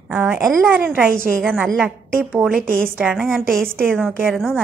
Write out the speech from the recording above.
എല്ലാവരും ട്രൈ ചെയ്യുക, നല്ല അടിപൊളി ടേസ്റ്റാണ്. ഞാൻ ടേസ്റ്റ് ചെയ്ത് നോക്കിയായിരുന്നു.